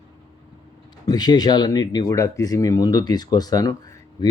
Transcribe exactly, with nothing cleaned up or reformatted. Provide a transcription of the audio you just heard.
విశేషాలన్నింటినీ కూడా తీసి మీ ముందు తీసుకొస్తాను.